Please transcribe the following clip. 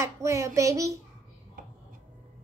Well, baby.